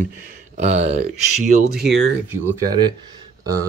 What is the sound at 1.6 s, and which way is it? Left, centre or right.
Speech, right.